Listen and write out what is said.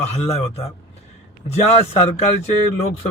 हल्ला होता. ज्या सरकारचे लोकसभे.